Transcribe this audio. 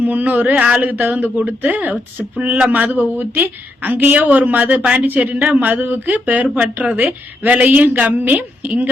300 ஆளுக்கு தகுந்து கொடுத்து ஃபுல்லா மதுவை ஊற்றி அங்கேயே ஒரு மது பாண்டிச்சேரிண்டா மதுவுக்கு பேர் பற்றது, விலையும் கம்மி. இங்க.